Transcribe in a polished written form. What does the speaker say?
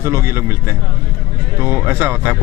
लोग ये लोग मिलते हैं, तो ऐसा होता है।